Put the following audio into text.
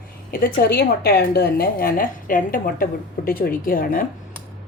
ഇത് ചെറിയ മുട്ടയായതുകൊണ്ട് തന്നെ ഞാൻ 2 മുട്ട പൊട്ടിച്ചൊഴിക്കുകയാണ്.